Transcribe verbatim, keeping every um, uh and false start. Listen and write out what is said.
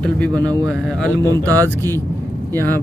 Hotel भी बना हुआ है अल मुमताज़ की यहाँ।